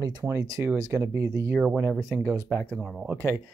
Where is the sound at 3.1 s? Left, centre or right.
Right.